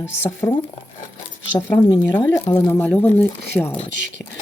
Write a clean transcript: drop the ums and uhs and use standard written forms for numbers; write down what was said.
Сафрон, шафран мінералі, але намальовані фіалочки.